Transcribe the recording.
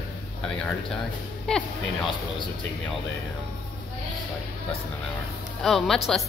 Having a heart attack? Yeah. Being in hospital, this would take me all day. Just like less than an hour. Oh, much less.